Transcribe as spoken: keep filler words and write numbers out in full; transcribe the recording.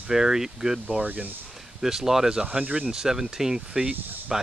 Very good bargain. This lot is a hundred and seventeen feet by